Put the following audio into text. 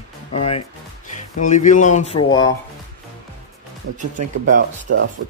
All right. I'm gonna leave you alone for a while. Let you think about stuff.